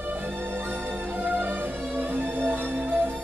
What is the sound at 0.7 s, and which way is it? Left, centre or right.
Music, right.